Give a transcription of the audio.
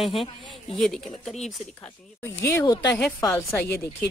हैं। ये देखिए, मैं करीब से दिखाती हूँ। तो ये होता है फालसा। ये देखिए।